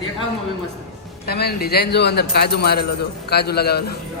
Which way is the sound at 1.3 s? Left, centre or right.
Left.